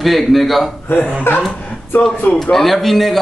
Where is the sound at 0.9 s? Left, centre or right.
Left.